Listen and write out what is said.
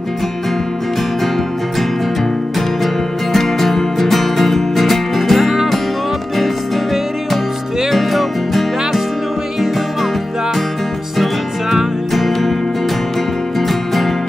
Climbing up is the radio, stereo, blasting away the warmth of summertime.